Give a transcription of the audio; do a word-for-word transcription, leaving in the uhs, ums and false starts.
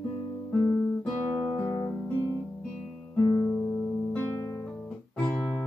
(no speech)